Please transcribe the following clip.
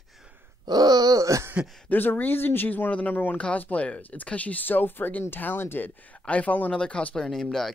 There's a reason she's one of the number one cosplayers. It's because she's so friggin' talented. I follow another cosplayer named